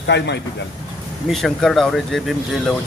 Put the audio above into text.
काय माहिती द्याल? मी शंकर डावरे, जय भीम जय लव.